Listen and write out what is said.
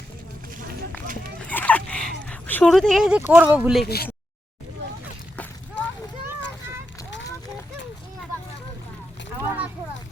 শুরু থেকে যে করবো ভুলে গেছি।